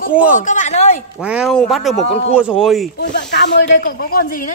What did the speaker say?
Cua các bạn ơi. Wow, bắt được một con cua rồi. Ôi bạn Cam ơi, đây còn có con gì đấy?